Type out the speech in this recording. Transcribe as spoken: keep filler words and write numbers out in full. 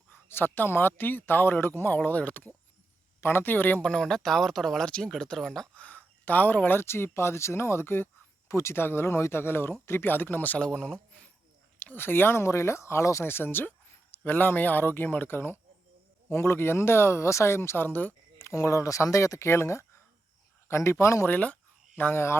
சத்தாக மாற்றி தாவரம் எடுக்குமோ அவ்வளோதான் எடுத்துக்கும். பணத்தையும் விரயம் பண்ண வேண்டாம், தாவரத்தோட வளர்ச்சியும் கெடுத்துட வேண்டாம். தாவர வளர்ச்சி பாதிச்சதுன்னா அதுக்கு பூச்சி தாக்குதலோ நோய் தாக்குதலோ வரும். திருப்பி அதுக்கு நம்ம செலவு பண்ணணும். சரியான முறையில் ஆலோசனை செஞ்சு வெள்ளாமையை ஆரோக்கியமாக எடுக்கணும். உங்களுக்கு எந்த விவசாயம் சார்ந்து உங்களோட சந்தேகத்தை கேளுங்க. கண்டிப்பான முறையில் நாங்கள்.